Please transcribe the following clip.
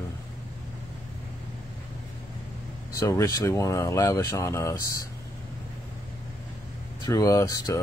so richly want to lavish on us, through us to